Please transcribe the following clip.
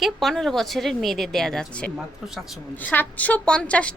15 বছরের মেয়েদের দেয়া যাচ্ছে। মাত্র 750। 750।